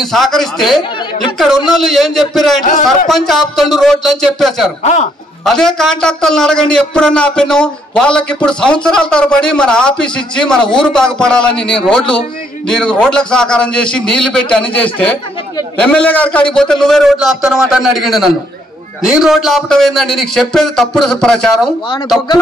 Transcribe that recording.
సహకరిస్తే ఇక్కడ ఉన్న వాళ్ళు ఏం చెప్పారంటే సర్పంచ్ ఆపుతుండు రోడ్లు అని చెప్పేశారు. అదే కాంట్రాక్టర్లను అడగండి, ఎప్పుడన్నా ఆపినాం వాళ్ళకి ఇప్పుడు సంవత్సరాల తరబడి మన ఆఫీస్ ఇచ్చి మన ఊరు బాగుపడాలని నేను రోడ్లకు సహకారం చేసి నీళ్లు పెట్టి అన్ని చేస్తే ఎమ్మెల్యే గారికి అడిగిపోతే నువ్వే రోడ్లు ఆపుతానమాట అని అడిగిండు నన్ను. నేను రోడ్లు ఆపటం ఏందండి, నీకు చెప్పేది తప్పుడు ప్రచారం, తప్పుడు.